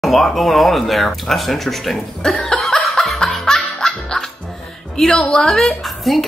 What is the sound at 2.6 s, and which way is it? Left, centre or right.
Laughter, centre.